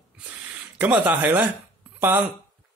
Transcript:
咁啊，但係咧班。